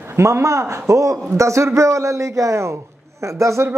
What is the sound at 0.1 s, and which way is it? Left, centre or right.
A man's voice, right.